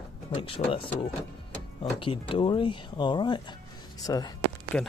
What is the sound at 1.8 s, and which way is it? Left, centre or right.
Speech, left.